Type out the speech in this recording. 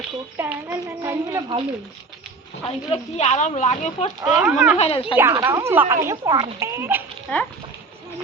শাড়িগুলো ভালোই। শাড়িগুলো কি আরাম লাগে পরতে, মনে হয় না কি আরাম লাগে পরতে। হ্যাঁ।